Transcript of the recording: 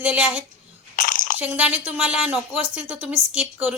आहेत. शेंगदाणे तुम्हाला नको असतील तर तुम्ही स्किप करू.